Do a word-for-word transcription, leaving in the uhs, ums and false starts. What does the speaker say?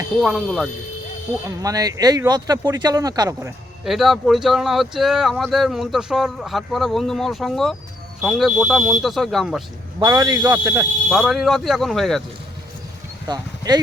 খুব আনন্দ লাগছে। পু- মানে এই রথটা পরিচালনা কারা করে? এটা পরিচালনা হচ্ছে আমাদের মন্তেশ্বর হাটপাড়া বন্ধুমহল সংঘ, সঙ্গে গোটা মন্তেশ্বর গ্রামবাসী। বারোয়ারি রথ এটা? বারোয়ারি রথই এখন হয়ে গেছে। তা এই।